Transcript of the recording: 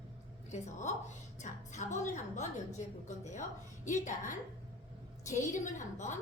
그래서 자, 4번을 한번 연주해 볼 건데요. 일단 제 이름을 한번.